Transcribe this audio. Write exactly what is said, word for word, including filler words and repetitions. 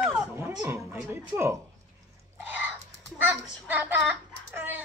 음, 이거 이뻐.